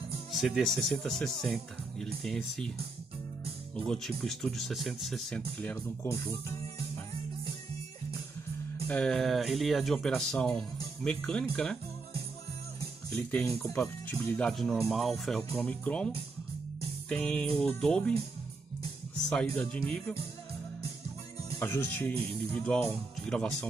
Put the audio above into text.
CD 6060. Ele tem esse logotipo Estúdio 6060, que ele era de um conjunto, né? Ele é de operação mecânica, né? Ele tem compatibilidade normal, ferro, cromo e cromo. Tem o Dolby, saída de nível, ajuste individual de gravação.